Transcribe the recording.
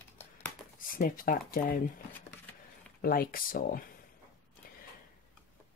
Snip that down like so.